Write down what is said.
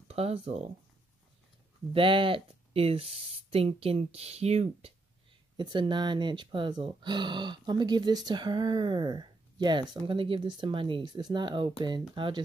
Puzzle. That is stinking cute. It's a 9-inch puzzle. I'm going to give this to her. Yes, I'm going to give this to my niece. It's not open. I'll just